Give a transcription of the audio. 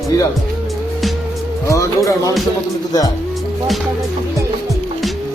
বিড়াল। গৌড়ার মানুষের মতন তো দেয়।